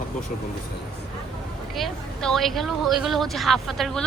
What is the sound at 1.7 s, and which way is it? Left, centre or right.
Speech, centre.